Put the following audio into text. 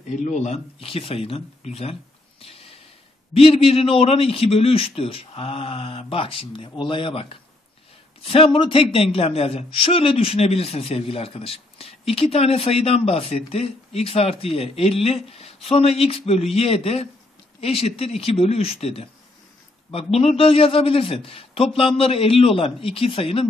50 olan iki sayının, güzel. Birbirine oranı 2 bölü 3'tür. Ha, bak şimdi olaya bak. Sen bunu tek denklemle yazacaksın. Şöyle düşünebilirsin sevgili arkadaşım. İki tane sayıdan bahsetti. X artı y 50. Sonra x bölü y de eşittir 2 bölü 3 dedi. Bak bunu da yazabilirsin. Toplamları 50 olan iki sayının